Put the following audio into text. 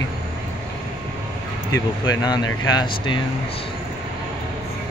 People putting on their costumes.